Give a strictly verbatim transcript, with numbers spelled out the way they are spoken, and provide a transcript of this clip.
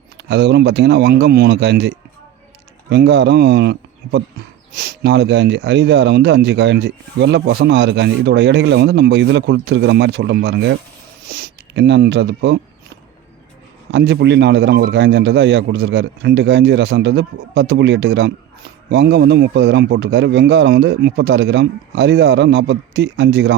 அதுக்கப்புறம் பார்த்திங்கன்னா வங்கம் மூணு காஞ்சி, வெங்காரம் முப்பத் நாலு காஞ்சி, அரிதாரம் வந்து அஞ்சு காஞ்சி, வெள்ளை பசனம் ஆறு காஞ்சி. இதோட எடைகளை வந்து நம்ம இதில் கொடுத்துருக்கிற மாதிரி சொல்கிறோம் பாருங்கள். என்னன்றது இப்போது அஞ்சு புள்ளி நாலு கிராம் ஒரு காஞ்சின்றது ஐயா கொடுத்துருக்காரு. ரெண்டு காஞ்சி ரசன்றது பத்து புள்ளி எட்டு கிராம். வங்கம் வந்து முப்பது கிராம் போட்டிருக்காரு. வெங்காரம் வந்து முப்பத்தாறு கிராம், அரிதாரம் நாற்பத்தி அஞ்சு கிராம்.